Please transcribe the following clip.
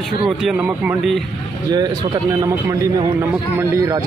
शुरू होती है नमक मंडी। ये इस वक्त मैं नमक मंडी में हूँ। नमक मंडी।